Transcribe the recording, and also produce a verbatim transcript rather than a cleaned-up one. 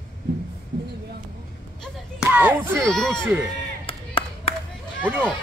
그렇지, 그렇지. 권영.